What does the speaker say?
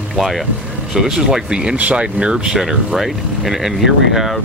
Playa. So this is like the inside nerve center, right? And here we have